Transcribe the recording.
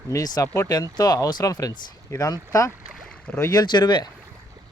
మీ support ఎంతో అవసరం friends. ఇదంతా రొయ్యల చెరువే.